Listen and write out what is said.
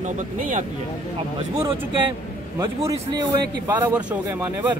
नौबत नहीं आती है। अब मजबूर हो चुके हैं, मजबूर इसलिए हुए हैं कि 12 वर्ष हो गए मान्यवर।